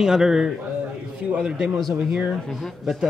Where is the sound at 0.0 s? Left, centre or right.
Centre.